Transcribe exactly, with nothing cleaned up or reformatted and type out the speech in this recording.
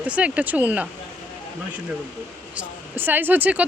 একটা হচ্ছে উন্না। নয়শো নিরানব্বই। সাইজ হচ্ছে কত?